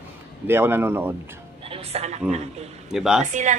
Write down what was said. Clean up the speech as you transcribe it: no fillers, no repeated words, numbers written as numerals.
Hindi ako nanonood. Ano sa anak natin. Di ba? Sila.